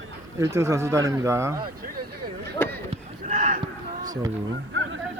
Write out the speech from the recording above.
1등 선수단입니다. 서브.